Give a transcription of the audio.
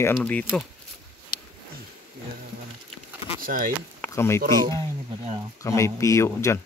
Ano dito? Say. Kamay piyo dyan.